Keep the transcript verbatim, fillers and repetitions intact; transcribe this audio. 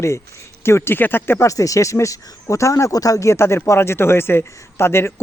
কেউ টিকে থাকতে পারছে? শেষমেশ কোথাও না কোথাও গিয়ে তাদের পরাজিত হয়েছে তাদের।